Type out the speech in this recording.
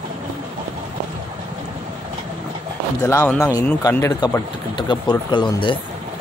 இதெல்லாம் வந்து அங்கே இன்னும் கண்டெடுக்கப்பட்டுக்கிட்டு இருக்க பொருட்கள் வந்து.